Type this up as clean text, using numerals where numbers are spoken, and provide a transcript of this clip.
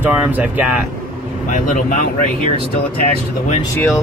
Storms. I've got my little mount right here still attached to the windshield.